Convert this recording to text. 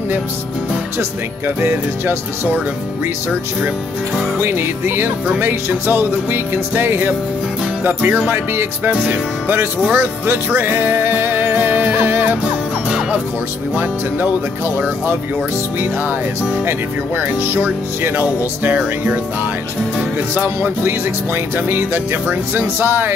Nips. Just think of it as just a sort of research trip. We need the information so that we can stay hip. The beer might be expensive, but it's worth the trip. Of course, we want to know the color of your sweet eyes. And if you're wearing shorts, you know we'll stare at your thighs. Could someone please explain to me the difference in size?